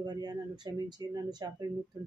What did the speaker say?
గురువర్యా! నన్ను క్షమించి నన్ను శాపవిముక్తుణ్ణి.